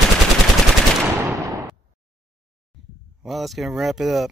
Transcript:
Well, that's going to wrap it up.